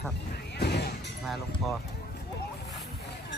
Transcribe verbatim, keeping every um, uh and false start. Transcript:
ครับ มาหลวงพ่อ